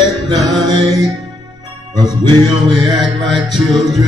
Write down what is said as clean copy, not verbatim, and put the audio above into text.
At night, 'cause we only act like children.